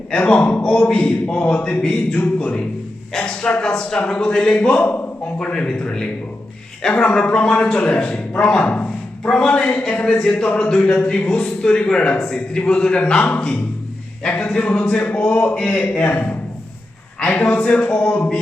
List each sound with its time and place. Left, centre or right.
0.1 s a man's voice: left
0.6 s a man's voice: centre
3.1 s a man's voice: centre
17.4 s a man's voice: left